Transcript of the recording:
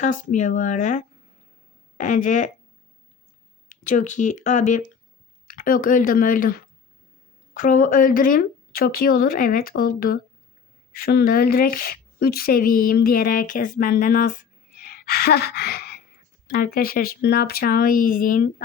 Kasmıyor bu arada. Bence çok iyi. Abi yok, öldüm öldüm. Crow'u öldüreyim. Çok iyi olur. Evet, oldu. Şunu da öldürek. 3 seviyeyim. Diğer herkes benden az. Arkadaşlar, şimdi ne yapacağımı izleyin.